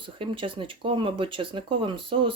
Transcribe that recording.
Сухим часничком або часниковим соусом.